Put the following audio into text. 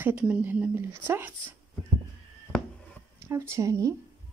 خيط من هنا من التحت عاوتاني.